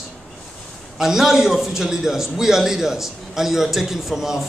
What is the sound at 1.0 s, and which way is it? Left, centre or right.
A man's voice, centre.